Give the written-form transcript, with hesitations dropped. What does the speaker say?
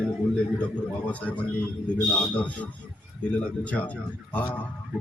बोलले की डॉक्टर बाबासाहेबांनी दिलेला आदर्श, दिलेला विचार हा.